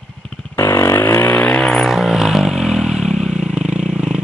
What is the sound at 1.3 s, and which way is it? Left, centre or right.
Vehicle, left.